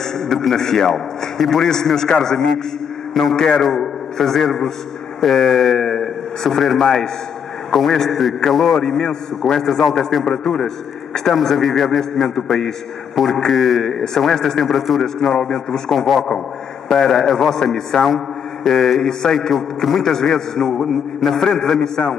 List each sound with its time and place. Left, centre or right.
0.0 s a man's voice: centre
3.4 s a man's voice: centre
8.8 s a man's voice: centre
11.3 s a man's voice: centre
14.7 s a man's voice: centre
15.1 s a man's voice: centre